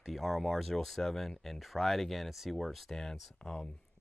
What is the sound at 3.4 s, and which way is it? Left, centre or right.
Speech, left.